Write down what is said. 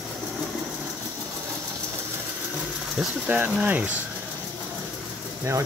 Isn't that nice? Now